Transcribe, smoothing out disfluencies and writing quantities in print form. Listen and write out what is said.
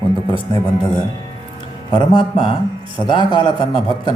ಒಂದು ಪ್ರಶ್ನೆ ಬಂದದ. ಪರಮಾತ್ಮ ಸದಾಕಾಲ ತನ್ನ ಭಕ್ತನ.